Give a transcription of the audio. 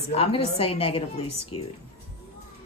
I'm going to say negatively skewed.